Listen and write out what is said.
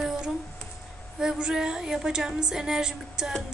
Ve buraya yapacağımız enerji miktarını.